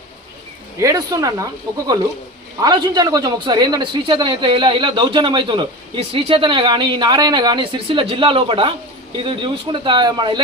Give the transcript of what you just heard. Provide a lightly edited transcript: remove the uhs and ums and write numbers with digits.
ఏడుస్తున్నా ఒక్కొక్కళ్ళు. ఆలోచించండి కొంచెం ఒకసారి. ఏంటంటే శ్రీచైతన్య అయితే ఇలా ఇలా దౌర్జన్యం అవుతుందో. ఈ శ్రీచైతన్య కానీ ఈ నారాయణ కానీ సిరిసిల్ల జిల్లా లోపల ఇది చూసుకుంటే మన.